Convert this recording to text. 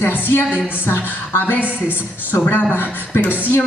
Se hacía densa, a veces sobraba, pero siempre.